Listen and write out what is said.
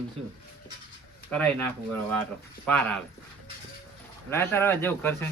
શું કરાઈ નાખું કરો વાટો પાર આવે. લાય તાર હવે જવું કરશે.